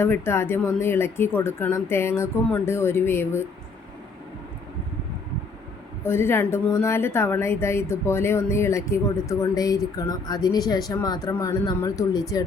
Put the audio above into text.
വിട്ട് ആദ്യം ഒന്ന് ഇളക്കി കൊടുക്കണം. തേങ്ങക്കുമുണ്ട് ഒരു വേവ്. ഒരു 2-3-4 തവണ ഇതാ ഇതുപോലെ ഒന്ന് ഇളക്കി കൊടുത്തുകൊണ്ടേയിരിക്കണം. അതിനുശേഷം മാത്രമാണ് നമ്മൾ തുള്ളി.